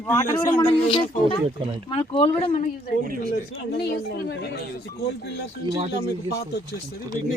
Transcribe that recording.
Water కూడా మనం use చేసుకుంటాం, మన కోల్ కూడా మనం యూజ్ అవుతుంది. అన్ని యూస్ఫుల్ మెటీరియల్స్. ఈ కోల్ పిల్లర్స్ నుంచి ఇలా మీకు పాత్ వచ్చేస్తుంది. వీటిని.